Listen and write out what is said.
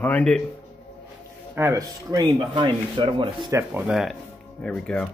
Behind it. I have a screen behind me, so I don't want to step on that. There we go.